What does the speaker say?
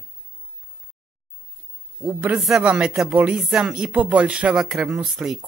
Ubrzava metabolizam i poboljšava krvnu sliku.